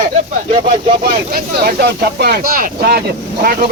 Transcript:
53, 54, 55, 56, 60, 60.